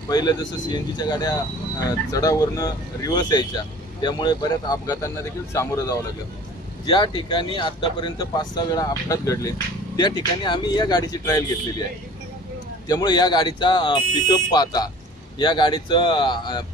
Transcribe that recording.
पहिलं जसं CNGच्या गाड्या चढावरनं रिव्हर्स यायच्या, त्यामुळे बऱ्याच अपघातांना देखील सामोरं जावं लागलं. ज्या ठिकाणी आत्तापर्यंत 5-6 वेळा अपघात घडले त्या ठिकाणी आम्ही या गाडीची ट्रायल घेतलेली आहे. त्यामुळे या गाडीचा पिकअप पाहता, या गाडीचं